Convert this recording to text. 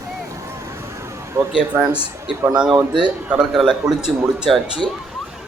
Okay friends, இப்போ நாங்கள் வந்து கடற்கரையில் குளித்து முடிச்சாச்சு.